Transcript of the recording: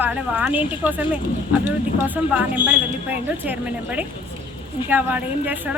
వాని ఇంటి కోసమే, అభివృద్ధి కోసం వాని ఎంబడి వెళ్ళిపోయిండు, చైర్మన్ ఎంబడి. ఇంకా వాడు ఏం చేస్తాడో.